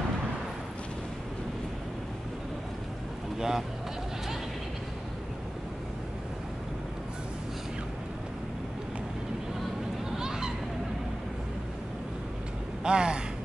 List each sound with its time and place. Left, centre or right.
3.3 s speech: centre
10.1 s a sound: centre
12.8 s speech: centre